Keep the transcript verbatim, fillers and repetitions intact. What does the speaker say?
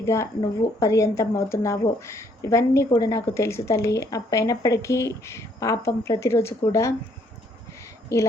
నువ్వు పర్యంతం అవుతున్నావో ఇవన్నీ కూడా నాకు తెలుసు తల్లి. అయినప్పటికీ పాపం ప్రతిరోజు కూడా ఇలా.